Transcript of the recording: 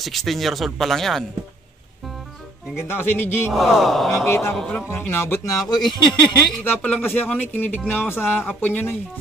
16 years old pa lang yan. Ang ganda kasi ni Jing. Nakita ko pa lang, parang inabot na ako eh. Kita pa lang kasi ako na, kinilig na ako sa apo niya na eh.